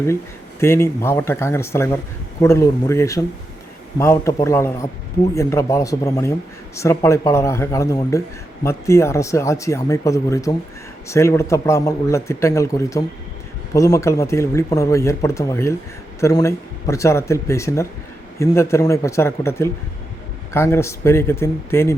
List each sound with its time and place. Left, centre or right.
0.6 s speech: centre